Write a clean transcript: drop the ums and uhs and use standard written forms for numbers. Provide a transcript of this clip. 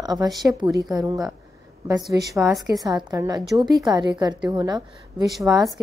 अवश्य पूरी करूंगा। बस विश्वास के साथ करना, जो भी कार्य करते हो ना, विश्वास के।